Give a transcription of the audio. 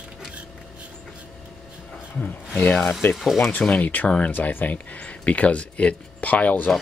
Yeah, they put one too many turns, I think, because it piles up.